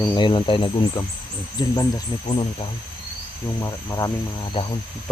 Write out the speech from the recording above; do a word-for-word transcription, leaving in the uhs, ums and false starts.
Ngayon lang tayo nag-uncam. Diyan bandas may puno ng kahoy. Yung mar- maraming mga dahon.